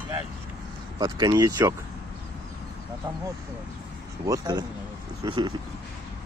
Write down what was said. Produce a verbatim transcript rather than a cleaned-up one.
Под коньячок. А там водка. Водка, да?